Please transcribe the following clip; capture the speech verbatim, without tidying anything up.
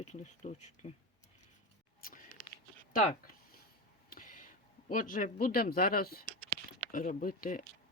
Листочки. Так. Отже, будемо зараз робити.